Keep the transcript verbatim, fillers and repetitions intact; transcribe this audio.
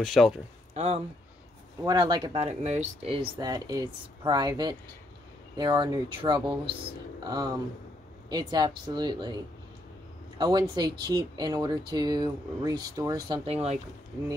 Shelter? Um, what I like about it most is that it's private. There are no troubles. Um, it's absolutely, I wouldn't say cheap in order to restore something like me.